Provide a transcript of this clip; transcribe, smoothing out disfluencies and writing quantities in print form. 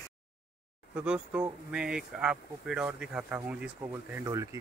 तो दोस्तों मैं एक आपको पेड़ और दिखाता हूँ जिसको बोलते हैं ढोलकी।